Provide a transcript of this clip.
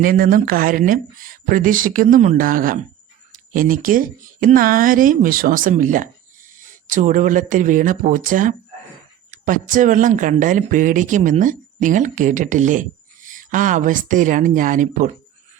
എന്നിൽ നിന്നും കാരുണ്യം പ്രതീക്ഷിക്കുന്നുമുണ്ടാകാം. എനിക്ക് ഇന്നാരെയും വിശ്വാസമില്ല. ചൂടുവെള്ളത്തിൽ വീണ പൂച്ച പച്ചവെള്ളം കണ്ടാലും പേടിക്കുമെന്ന് നിങ്ങൾ കേട്ടിട്ടില്ലേ? ആ അവസ്ഥയിലാണ് ഞാനിപ്പോൾ.